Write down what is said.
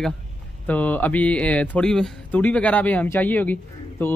तो अभी थोड़ी तूड़ी वगैरह भी हम चाहिए होगी, तो।